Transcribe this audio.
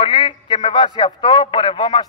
Και με βάση αυτό πορευόμαστε.